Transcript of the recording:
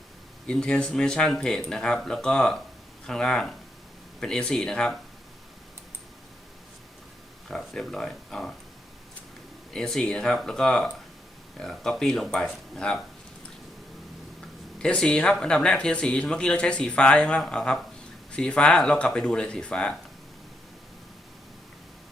Information Page นะครับ แล้วก็ข้างล่างเป็น A4 นะครับ ครับเรียบร้อยอ๋อ A4 นะครับ แล้วก็ copy ลงไปนะครับ เทสีครับ อันดับแรกเทสี เมื่อกี้เราใช้สีฟ้าใช่ไหมครับเอาครับ สีฟ้าเรากลับไปดูเลยสีฟ้า